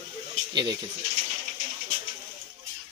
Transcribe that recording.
ये देखिए सर।